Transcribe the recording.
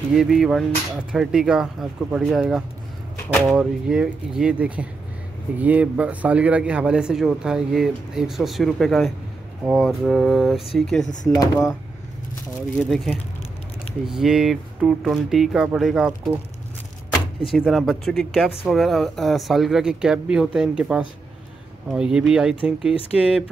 ये भी 130 का आपको पड़ जाएगा। और ये देखें, ये सालगिरह के हवाले से जो होता है ये 180 रुपये का है। और सी के अलावा और ये देखें, ये 220 का पड़ेगा आपको। इसी तरह बच्चों की कैप्स वगैरह, सालगिरह के कैप भी होते हैं इनके पास। और ये भी I think इसके।